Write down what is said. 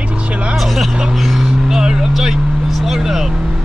Need to chill out. No, Jake, slow down.